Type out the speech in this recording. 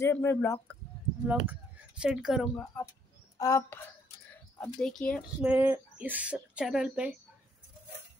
मैं blog send करूँगा। आप देखिए, मैं इस चैनल पे।